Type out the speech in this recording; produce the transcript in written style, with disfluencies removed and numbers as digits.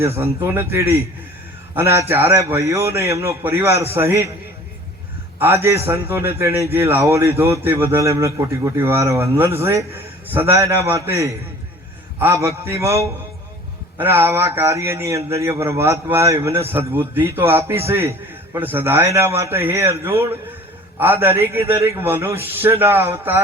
સંતોને તેડી અને આ ચારે ભાઈઓને એમનો પરિવાર સહિત આ જે સંતોને તેણે જે લાવો લીધો તે બદલ એમને કોટી કોટી વાર વંદન છે. સદાયના માટે આ ભક્તિમાં અને આવા કાર્યની અંદર એ પરમાત્મા એમને સદબુદ્ધિ તો આપી છે, પણ સદાયના માટે હે અર્જુન, આ દરેકે દરેક મનુષ્યના અવતાર.